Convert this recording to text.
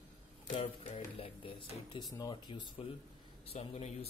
Curved right like this. It is not useful, so I'm going to use